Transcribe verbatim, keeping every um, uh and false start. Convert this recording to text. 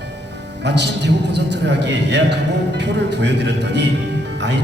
마침 대구 콘서트를 하기에 예약하고 표를 보여드렸더니 아이.